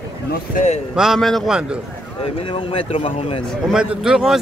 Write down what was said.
No sé. ¿Más o menos cuánto? Mínimo un metro más o menos. Un metro. ¿Tú lo conoces?